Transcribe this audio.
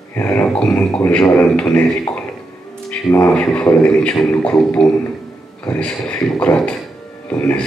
Iar acum înconjoară întunericul și mă aflu fără de niciun lucru bun care să fi lucrat Dumnezeu.